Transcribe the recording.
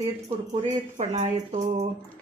कुरकुरीतपणा येतो.